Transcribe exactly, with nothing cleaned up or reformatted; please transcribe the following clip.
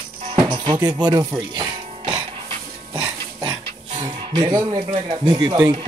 I'm fucking for the free. Nigga, nigga think.